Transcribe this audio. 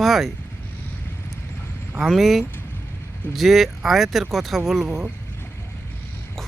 ভাই, আমি যে আয়াতের কথা বলবো।